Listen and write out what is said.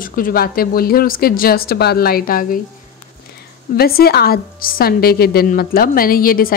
कुछ बातें बोली और उसके जस्ट बाद लाइट आ गई। वैसे आज संडे के दिन मतलब मैंने ये डिसाइड।